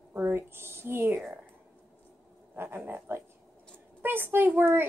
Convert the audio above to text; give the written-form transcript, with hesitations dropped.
Right here. I meant like basically where